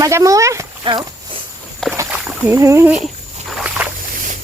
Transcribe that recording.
มาจับมือไหม เอา นี่